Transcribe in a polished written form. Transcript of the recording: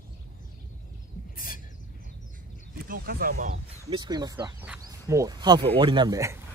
伊藤風間、飯食いますか。もうハーフ終わりなんで。